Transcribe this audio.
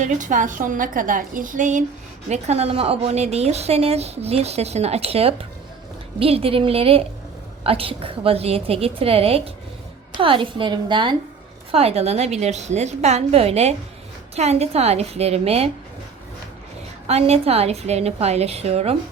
Lütfen sonuna kadar izleyin ve kanalıma abone değilseniz zil sesini açıp bildirimleri açık vaziyete getirerek tariflerimden faydalanabilirsiniz. Ben böyle kendi tariflerimi, anne tariflerini paylaşıyorum.